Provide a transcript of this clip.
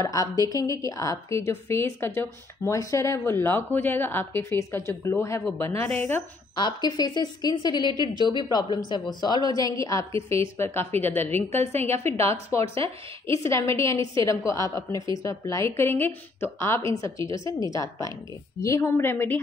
और आप देखेंगे कि आपके जो फेस का जो मॉइस्चर है वो लॉक हो जाएगा, आपके फेस का जो ग्लो है वो बना रहेगा, आपके फेस से स्किन से रिलेटेड जो भी प्रॉब्लम्स है वो सॉल्व हो जाएंगी। आपके फेस पर काफ़ी ज़्यादा रिंकल्स हैं या फिर डार्क स्पॉट्स हैं, इस रेमेडी एंड इस सीरम को आप अपने फेस पर अप्लाई करेंगे तो आप इन सब चीज़ों से निजात पाएंगे। ये होम रेमेडी।